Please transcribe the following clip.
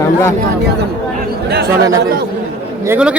আমরা চলেন এখন। এগুলো কি?